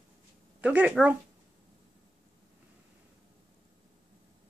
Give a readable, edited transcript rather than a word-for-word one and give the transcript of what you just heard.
Go get it, girl.